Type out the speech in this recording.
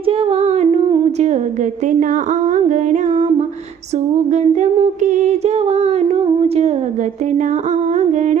જવાનું જગતના આંગણામાં, સુગંધ મૂકી જવાનું જગતના આંગણા.